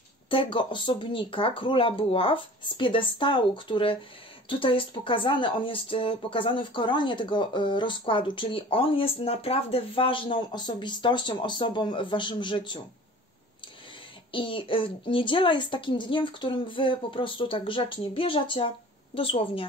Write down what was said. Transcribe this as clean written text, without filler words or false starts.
Tego osobnika, króla buław, z piedestału, który tutaj jest pokazany, on jest pokazany w koronie tego rozkładu, czyli on jest naprawdę ważną osobistością, osobą w waszym życiu. I niedziela jest takim dniem, w którym wy po prostu tak grzecznie bierzecie, dosłownie.